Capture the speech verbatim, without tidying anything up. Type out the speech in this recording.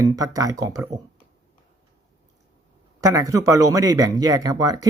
พระกายของพระองค์ ท่านอัครทูตเปาโลไม่ได้แบ่งแยกครับว่าค